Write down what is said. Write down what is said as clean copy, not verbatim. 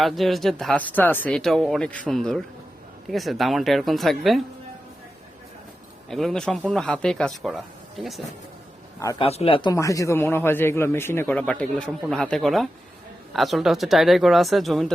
কাজের যে ধাঁচটা আছে এটাও অনেক সুন্দর, ঠিক আছে। দামানটা এরকম থাকবে, এগুলো কিন্তু সম্পূর্ণ হাতে কাজ করা, ঠিক আছে। আর কাজগুলো এত মার্জিত মনে হয় যে এগুলো মেশিনে করা, বাট এগুলো সম্পূর্ণ হাতে করা। আঁচলটা হচ্ছে টাইডাই করা আছে, জমিনটা।